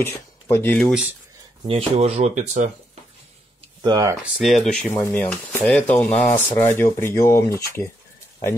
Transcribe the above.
Поделюсь, нечего жопиться. Так, следующий момент. Это у нас радиоприемнички. Они